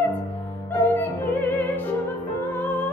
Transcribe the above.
And ye shall